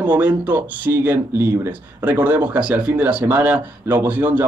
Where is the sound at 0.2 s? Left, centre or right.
Centre.